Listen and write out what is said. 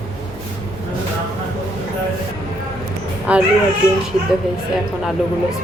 আলু আর ডিম সিদ্ধ হয়েছে, এখন আলুগুলো।